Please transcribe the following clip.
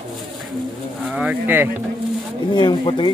Oke. Ini yang potong.